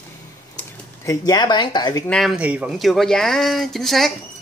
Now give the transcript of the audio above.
Thì giá bán tại Việt Nam thì vẫn chưa có giá chính xác.